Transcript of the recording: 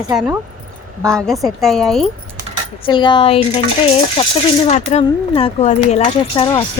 చేశాను, బాగా సెట్ అయ్యాయి. యాక్చువల్గా ఏంటంటే సత్తుపిండి మాత్రం నాకు అది ఎలా చేస్తారో అసలు.